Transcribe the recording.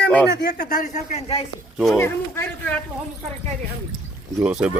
મહિનાથી એક જ ધારી સરકાઈને જાય છે. જો. અમે હમું કર્યું તો આટલું હમું કરે કરી હમી. જો સાહેબ.